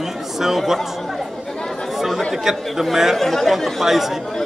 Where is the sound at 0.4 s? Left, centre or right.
Centre.